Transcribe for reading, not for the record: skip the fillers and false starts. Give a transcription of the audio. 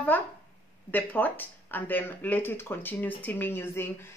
Cover the pot and then let it continue steaming using